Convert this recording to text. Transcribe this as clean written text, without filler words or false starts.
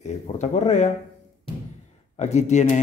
portacorrea. Aquí tiene